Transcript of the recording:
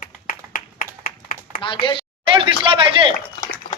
नागेश दिसला पाहिजे.